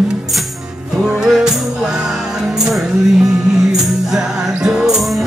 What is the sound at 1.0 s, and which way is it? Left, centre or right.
Music, centre.